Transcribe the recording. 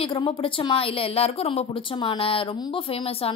எனக்கு ரொம்ப பிடிச்சமா இல்லை எல்லாருக்கும் ரொம்ப பிடிச்சமான ரொம்ப ஃபேமஸான.